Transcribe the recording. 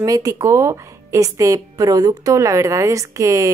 Cosmético, este producto, la verdad es que